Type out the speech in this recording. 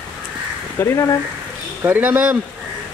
Kareena ma'am. Kareena ma'am.